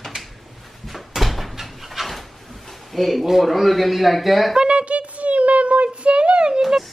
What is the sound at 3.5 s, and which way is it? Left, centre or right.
A woman's voice, centre.